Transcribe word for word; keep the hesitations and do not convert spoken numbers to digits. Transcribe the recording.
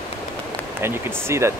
And you can see that.